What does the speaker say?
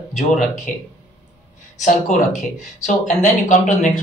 Jo Rakhe. Sarko Rakhe. So, and then you come to the next.